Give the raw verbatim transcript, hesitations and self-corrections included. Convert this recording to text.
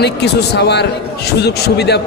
অনেক কিছু চাওয়ার সুযোগ সুবিধা।